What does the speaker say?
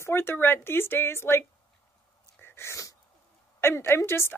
Afford the rent these days. Like,